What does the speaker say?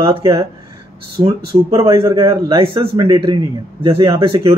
बात क्या है, सुपरवाइजर का यार लाइसेंस मैंडेटरी नहीं है। जैसे यहाँ पे सिक्योरिटी।